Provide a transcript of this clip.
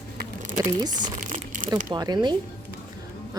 Рис пропарений.